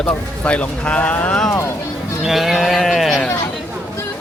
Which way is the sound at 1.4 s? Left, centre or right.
Left.